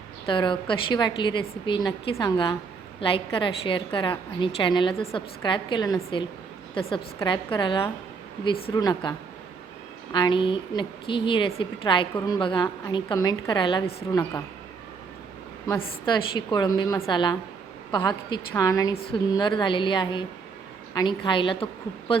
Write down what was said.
तर कशी वाटली रेसिपी नक्की सांगा. लाईक करा, शेअर करा आणि चॅनलला जर सबस्क्राईब केलं नसेल तर सबस्क्राईब करायला विसरू नका आणि नक्की ही रेसिपी ट्राय करून बघा आणि कमेंट करायला विसरू नका. मस्त अशी कोळंबी मसाला पहा किती छान आणि सुंदर झालेली आहे आणि खायला तर खूपच.